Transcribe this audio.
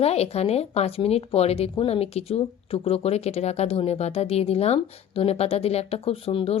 এখানে 5 মিনিট পরে দেখুন আমি কিছু টুকরো করে কেটে রাখা ধনেপাতা দিয়ে দিলাম। ধনেপাতা দিলে একটা খুব সুন্দর